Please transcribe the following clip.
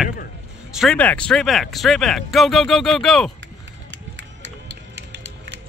Straight back, straight back, straight back. Go, go, go, go, go.